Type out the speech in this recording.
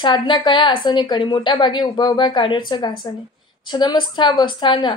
સાધના કયા આસને કરવી? મોટાભાગે ઊભા ઊભા કાયોત્સર્ગ આસને. છદ્મસ્થાવસ્થાના.